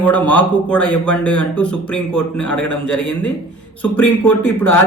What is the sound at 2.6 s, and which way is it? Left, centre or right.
Speech, left.